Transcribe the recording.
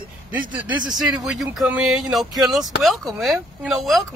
This is a city where you can come in, you know, killers, welcome, man. You know, welcome.